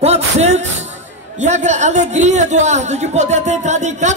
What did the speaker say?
400. E a alegria, Eduardo, de poder ter entrado em cada